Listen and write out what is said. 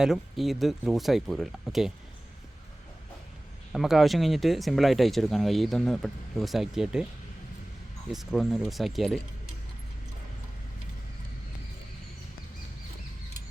ഈ ഇത് ലൂസായി പോരില്ല. ഓക്കെ, നമുക്ക് ആവശ്യം കഴിഞ്ഞിട്ട് സിമ്പിളായിട്ട് അയച്ചെടുക്കാൻ കഴിയും. ഇതൊന്ന് ലൂസാക്കിയിട്ട് ഈ സ്ക്രൂ ഒന്ന് ലൂസാക്കിയാൽ.